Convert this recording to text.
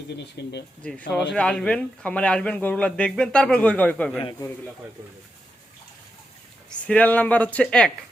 জিনিস কিনবে। জি, সরাসরি আসবেন, খামারে আসবেন, গরুগুলা দেখবেন, তারপর গরু ক্রয় করবেন। হ্যাঁ, গরুগুলা ক্রয় করবে। সিরিয়াল নাম্বার হচ্ছে 1।